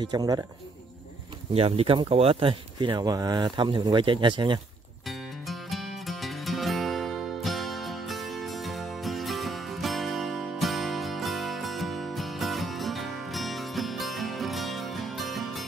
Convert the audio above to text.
Trong đó đó. Giờ mình đi cắm câu ếch thôi, khi nào mà thăm thì mình quay cho nhà xem nha.